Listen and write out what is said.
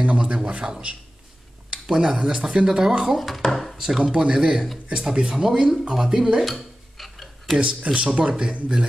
Tengamos desguazados. Pues nada, la estación de trabajo se compone de esta pieza móvil abatible, que es el soporte de la